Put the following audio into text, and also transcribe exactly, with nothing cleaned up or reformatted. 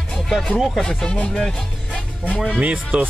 Отак рухатися, воно, блядь, по-моєму. Місто.